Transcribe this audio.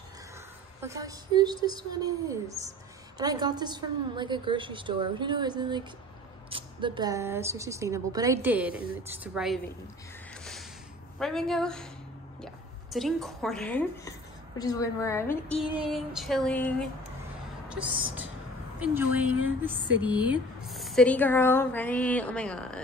Look how huge this one is. And I got this from like a grocery store, which I know isn't like the best or sustainable, but I did, and it's thriving. Right, Mango? Yeah. Sitting corner, which is where I've been eating, chilling, just enjoying the city. City girl, right? Oh my god.